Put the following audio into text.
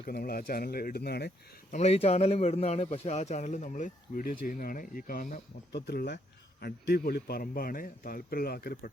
നമ്മൾ ആ ചാനലിൽ ഇടുന്നതാണ്. നമ്മൾ ഈ ചാനലും ഇടുന്നതാണ്, പക്ഷേ ആ ചാനലിൽ നമ്മൾ വീഡിയോ ചെയ്യുന്നതാണ്. ഈ കാണുന്ന മൊത്തത്തിലുള്ള അടിപൊളി പറമ്പാണ്. താല്പര്യമുള്ള ആൾക്കാർ.